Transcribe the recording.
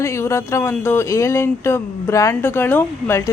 ಇವ್ರ ಹತ್ರ ಒಂದು ಏಳೆಂಟು ಬ್ರ್ಯಾಂಡ್ಗಳು ಮಲ್ಟಿ.